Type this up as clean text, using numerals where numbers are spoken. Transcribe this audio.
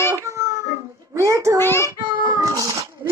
मिठू।